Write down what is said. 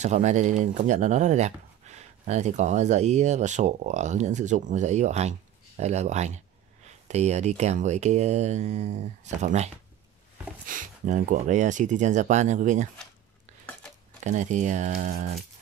Sản phẩm này thì công nhận là nó rất là đẹp. Đây thì có giấy và sổ hướng dẫn sử dụng, giấy bảo hành. Đây là bảo hành. Thì đi kèm với cái sản phẩm này của cái Citizen Japan nha quý vị nhé. Cái này thì.